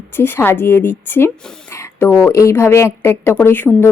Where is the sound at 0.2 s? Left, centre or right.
Left.